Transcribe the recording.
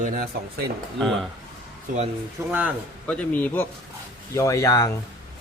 นะสองเส้นลวด ส่วนช่วงล่างก็จะมีพวก ยอยยาง